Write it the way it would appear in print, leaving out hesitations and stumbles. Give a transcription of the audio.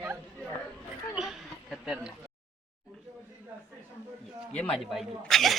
खतरनाक. ये माझी बाई, ये.